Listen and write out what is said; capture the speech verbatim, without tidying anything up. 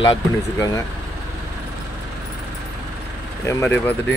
Lock பண்ணி வச்சுருக்காங்க. இதே மாதிரி பார்த்துட்டு.